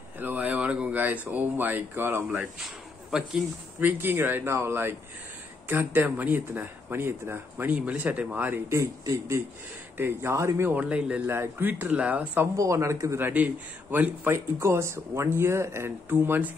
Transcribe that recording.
Hello, hi, வணக்கம் guys. Oh my God, I'm like fucking freaking right now. Like, god damn, மணி எத்தனை? மணி எத்தனை? மணி Malaysia time 6. டேய் டேய் டேய் டேய், யாருமே ஆன்லைன்ல இல்ல. ட்விட்டர்ல சம்பவம் நடக்குதுடா டேய். வலி, because 1 year and 2 months.